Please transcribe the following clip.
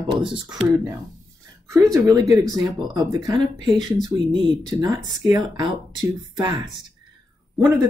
This is crude now. Crude's a really good example of the kind of patience we need to not scale out too fast. One of the